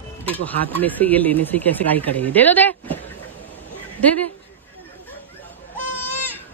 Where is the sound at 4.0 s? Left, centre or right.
Centre.